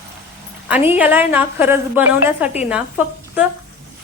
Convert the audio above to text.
आणि याला आहे ना खरंच बनवण्यासाठी ना फक्त